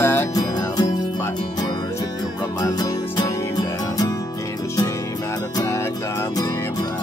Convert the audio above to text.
Back now. Fighting words if you run my last name down. Ain't a shame, matter of fact, I'm damn proud.